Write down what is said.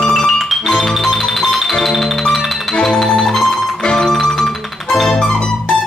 (no speech)